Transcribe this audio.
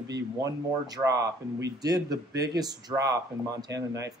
Be one more drop, and we did the biggest drop in Montana knife.